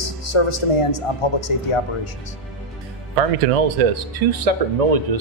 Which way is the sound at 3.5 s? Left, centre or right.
Right.